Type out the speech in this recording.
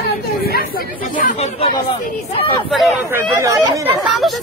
Xəstə qalan tədbir yardım.